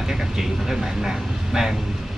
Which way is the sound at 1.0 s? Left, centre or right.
Centre.